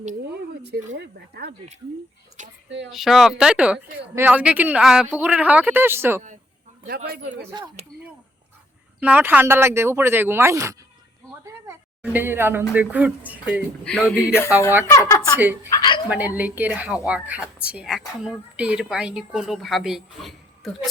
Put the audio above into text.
সব, তাই তো? আজকে কি পুকুরের হাওয়া খেতে এসছো? না, আমার ঠান্ডা লাগছে, উপরে যাই ঘুমাই। মনের আনন্দে ঘুরছে, নদীর হাওয়া খাচ্ছে, মানে লেকের হাওয়া খাচ্ছে, এখনো টের পাইনি কোনোভাবে। তো।